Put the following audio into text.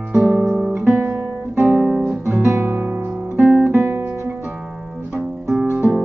(no speech)